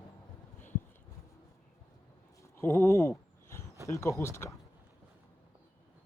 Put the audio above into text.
Uuu, tylko chustka.